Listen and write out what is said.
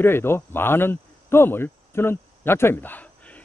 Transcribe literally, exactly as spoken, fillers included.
치료에도 많은 도움을 주는 약초입니다.